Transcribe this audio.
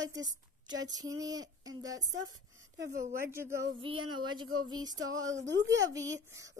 Like this Dratini and that stuff. They have a Regigo V and a Regigo V Star, a Lugia V.